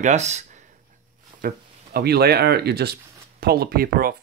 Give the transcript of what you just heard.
This, a wee letter, you just pull the paper off.